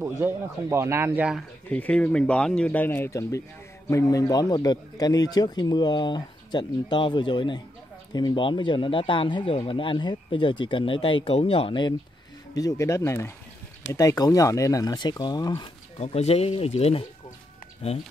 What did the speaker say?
Bộ rễ nó không bò nan ra thì khi mình bón như đây này, chuẩn bị mình bón một đợt cani trước khi mưa trận to vừa rồi này, thì mình bón bây giờ nó đã tan hết rồi và nó ăn hết. Bây giờ chỉ cần lấy tay cấu nhỏ lên, ví dụ cái đất này này, lấy tay cấu nhỏ lên là nó sẽ có rễ ở dưới này. Đấy.